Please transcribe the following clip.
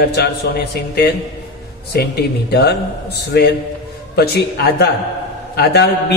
470 centimetre square. પછી આધાર.